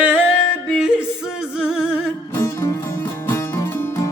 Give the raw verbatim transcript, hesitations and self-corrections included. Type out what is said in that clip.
Bir sızı.